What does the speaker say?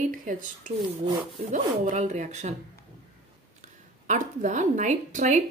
H2O. இது overall reaction. அடுத்ததான் nitrite.